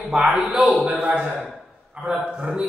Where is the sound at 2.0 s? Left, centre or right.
Centre.